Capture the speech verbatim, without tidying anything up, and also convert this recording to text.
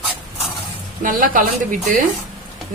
நல்லா கலந்து விட்டு.